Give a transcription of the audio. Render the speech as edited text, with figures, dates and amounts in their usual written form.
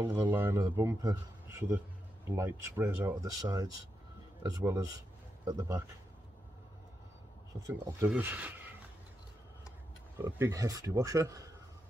Follow the line of the bumper so the light sprays out of the sides as well as at the back. So I think that'll do us. Got a big hefty washer.